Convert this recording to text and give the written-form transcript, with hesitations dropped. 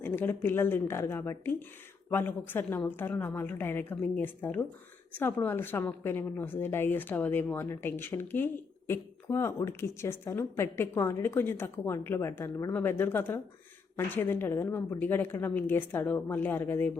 ఎందుకంటే పిల్లలు తింటారు కాబట్టి వాళ్ళు ఒక్కొక్కసారి నములుతారు, నమలరు, డైరెక్ట్గా మింగేస్తారు. సో అప్పుడు వాళ్ళ స్టమక్ పెయిన్ ఏమన్నా వస్తుంది, డైజెస్ట్ అవ్వదేమో అన్న టెన్షన్కి ఎక్కువ ఉడికిచ్చేస్తాను. పెట్టే క్వాంటిటీ కొంచెం తక్కువ క్వాంటిటీలో పెడతాను అనమాట. మా పెద్దోడికి అతను మంచిగా తింటాడు, కానీ మా బుడ్డిగాడు ఎక్కడ మింగేస్తాడో మళ్ళీ అరగదేమో.